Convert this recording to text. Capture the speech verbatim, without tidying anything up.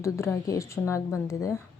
ಉದುರಾಗಿ ಎಷ್ಟು ಚೆನ್ನಾಗಿ ಬಂದಿದೆ.